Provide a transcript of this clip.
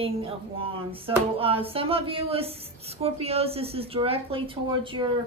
King of Wands. So some of you as Scorpios, this is directly towards your